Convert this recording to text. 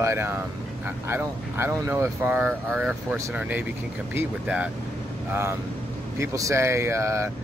But I don't know if our Air Force and our Navy can compete with that. People say,